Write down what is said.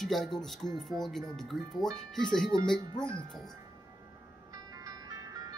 You got to go to school for and get no degree for it. He said he will make room for it.